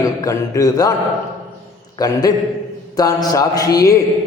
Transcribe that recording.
கண்டு தான் சாட்சியே.